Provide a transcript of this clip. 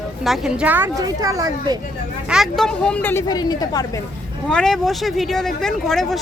দেখেন, যার যেটা লাগবে একদম হোম ডেলিভারি নিতে পারবেন। ঘরে বসে ভিডিও দেখবেন, ঘরে বসে।